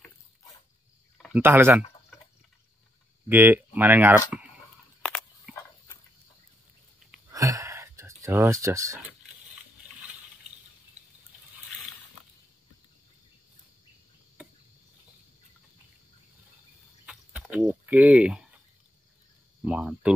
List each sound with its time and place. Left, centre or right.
1.1 s speech: centre
3.3 s speech: centre
7.3 s a sound: centre
14.4 s cricket: centre
17.0 s a sound: centre
19.6 s speech: centre